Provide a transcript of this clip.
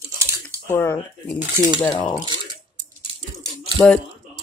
for YouTube at all. But.